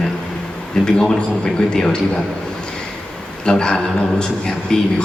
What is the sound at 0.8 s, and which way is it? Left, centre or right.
A man's voice, centre.